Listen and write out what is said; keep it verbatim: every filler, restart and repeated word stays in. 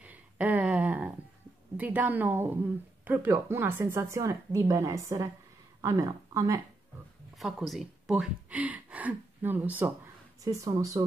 Eh, vi danno mm, proprio una sensazione di benessere, almeno a me fa così, poi non lo so se sono solo.